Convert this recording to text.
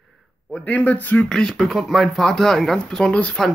Und diesbezüglich bekommt mein Vater ein ganz besonderes Fun.